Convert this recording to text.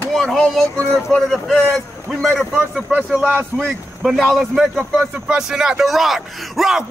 Going home opener in front of the fans. We made a first impression last week, but now let's make a first impression at The Rock. Rock.